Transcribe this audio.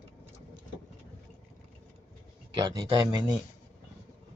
จอดนี้ได้ไหมนี่